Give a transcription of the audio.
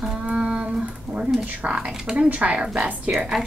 We're gonna try. We're gonna try our best here.